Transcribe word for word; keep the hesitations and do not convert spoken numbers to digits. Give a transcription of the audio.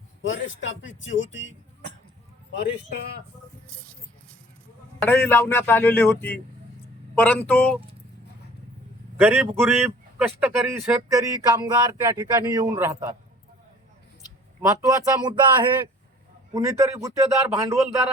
Forest ऑफिसची होती. Forest झाडही लावण्यात आलेली होती, परंतु गरीब गुरीब, कष्टकरी, शेतकरी, कामगार त्या ठिकाणी येऊन राहतात. महत्वाचा मुद्दा आहे, कुणीतरी गुत्तेदार, भांडवलदार.